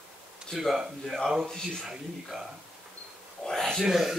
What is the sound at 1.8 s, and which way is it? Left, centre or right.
Speech, centre.